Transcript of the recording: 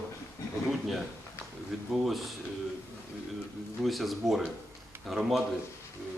Грудня відбулися збори громади.